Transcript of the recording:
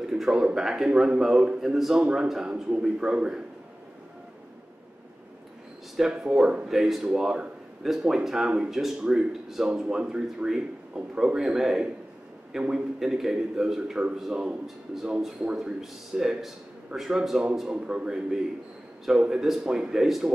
The controller back in run mode and the zone runtimes will be programmed. Step 4, days to water. At this point in time, we've just grouped zones 1 through 3 on program A, and we've indicated those are turf zones. Zones 4 through 6 are shrub zones on program B. So at this point, days to